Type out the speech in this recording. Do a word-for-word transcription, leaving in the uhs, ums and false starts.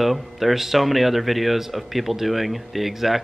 There's so many other videos of people doing the exact